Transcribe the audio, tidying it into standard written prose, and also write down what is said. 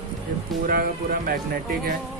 ये पूरा का पूरा मैग्नेटिक है।